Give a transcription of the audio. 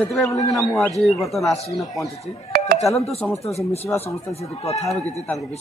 ସେଥିପାଇଁ ବୋଲିକିନା ମୁଁ ଆଜି ବର୍ତ୍ତମାନ ଆସିକିନା ପହଞ୍ଚିଛି। ତ ଚାଲନ୍ତୁ, ସମସ୍ତଙ୍କ ସହ ମିଶିବା, ସମସ୍ତଙ୍କ ସହିତ କଥା ହେବା କିଛି ତାଙ୍କ।